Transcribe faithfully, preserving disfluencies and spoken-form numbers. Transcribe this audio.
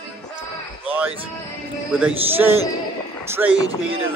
Right, with a certain trade here in